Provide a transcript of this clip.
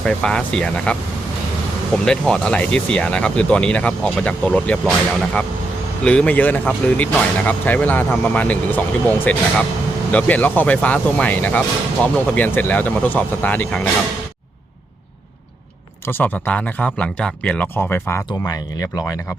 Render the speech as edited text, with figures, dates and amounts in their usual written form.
ไฟฟ้าเสียนะครับ ผมได้ถอดอะไหล่ที่เสียนะครับ คือตัวนี้นะครับออกมาจากตัวรถเรียบร้อยแล้วนะครับ รื้อไม่เยอะนะครับรื้อนิดหน่อยนะครับ ใช้เวลาทำประมาณ 1-2 ชั่วโมงเสร็จนะครับ เดี๋ยวเปลี่ยนล็อกคอไฟฟ้าตัวใหม่นะครับ พร้อมลงทะเบียนเสร็จแล้วจะมาทดสอบสตาร์ทอีกครั้งนะครับ ทดสอบสตาร์ทนะครับ หลังจากเปลี่ยนล็อกคอไฟฟ้าตัวใหม่เรียบร้อยนะครับ